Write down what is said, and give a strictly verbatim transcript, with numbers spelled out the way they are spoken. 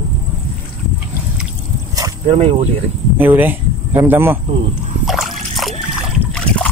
Pero may huli rin. May huli? Ramdam mo? Hmm.